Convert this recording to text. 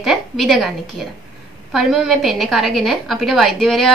විදගන්නේ කියලා. පළමුව මේ පෙන් එක අරගෙන අපිට වෛද්‍යවරයා